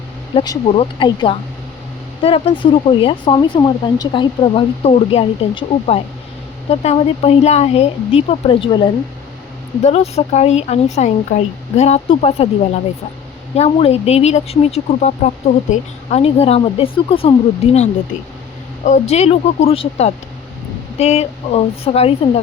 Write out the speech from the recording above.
लक्षपूर्वक ऐका. तर आपण सुरू करूया स्वामी समर्थांचे काही प्रभावी तोडगे आणि त्यांचे उपाय. तर त्यामध्ये पहिला आहे दीपप्रज्वलन. दररोज सकाळी आणि सायंकाळी घरात तुपाचा दिवा लावायचा. यामुळे देवी लक्ष्मीची कृपा प्राप्त होते आणि घरामध्ये सुख समृद्धी नांदते. जे लोक करू शकतात ते सकाळी संध्याकाळी.